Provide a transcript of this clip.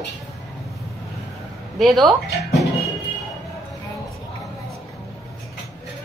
दे दो।